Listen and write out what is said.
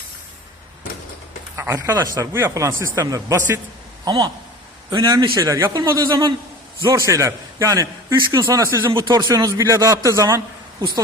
Arkadaşlar, bu yapılan sistemler basit ama önemli şeyler. Yapılmadığı zaman zor şeyler. Yani 3 gün sonra sizin bu torsiyonunuz bile dağıttığı zaman usta.